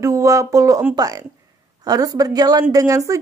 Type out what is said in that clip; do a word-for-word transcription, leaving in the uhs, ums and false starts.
dua puluh empat harus berjalan dengan